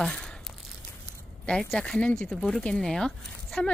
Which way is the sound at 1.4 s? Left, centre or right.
Centre.